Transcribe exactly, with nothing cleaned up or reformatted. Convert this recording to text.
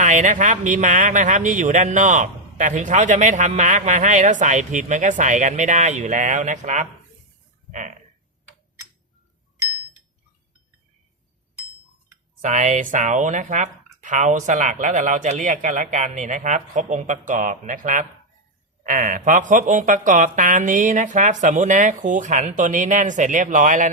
นะครับ มี mark นะครับ นี่อยู่ด้านนอก แต่ถึงเขาจะไม่ทำ mark มาให้แล้วใส่ผิดมันก็ใส่กันไม่ได้อยู่แล้วนะครับ อ่า ใส่เสานะครับเพลาสลักแล้วแต่เราจะเรียกกันละกันนี่นะครับ ครบองค์ประกอบนะครับ อ่าพอครบองค์ประกอบตามนี้นะครับ สมมุตินะครูขันตัวนี้แน่นเสร็จเรียบร้อยแล้ว